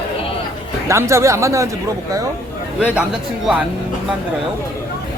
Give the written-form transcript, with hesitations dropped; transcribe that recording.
남자 왜 안 만나는지 물어볼까요? 왜 남자친구 안 만들어요?